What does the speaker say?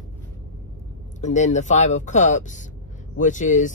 And then the Five of Cups, which is